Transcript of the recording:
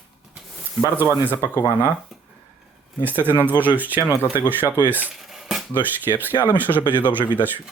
Bardzo ładnie zapakowana. Niestety na dworze już ciemno, dlatego światło jest dość kiepskie, ale myślę, że będzie dobrze widać.